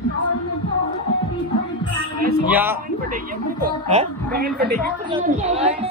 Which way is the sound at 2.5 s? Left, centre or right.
Centre.